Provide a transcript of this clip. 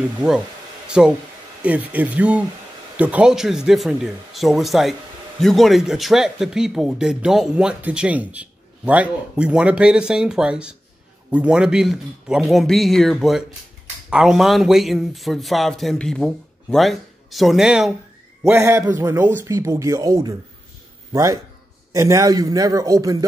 To grow. So if you, the culture is different there. So it's like you're going to attract the people that don't want to change, right? Sure. We want to pay the same price. We want to be, I'm going to be here, but I don't mind waiting for 5, 10 people, right? So now what happens when those people get older, right? And now you've never opened